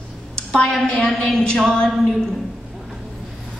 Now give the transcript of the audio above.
by a man named John Newton.